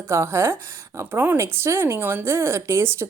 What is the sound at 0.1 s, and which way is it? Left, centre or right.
Speech, right.